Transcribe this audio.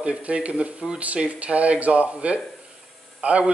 They've taken the FoodSafe tags off of it. I was